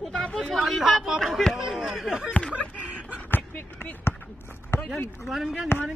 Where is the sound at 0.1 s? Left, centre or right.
Centre.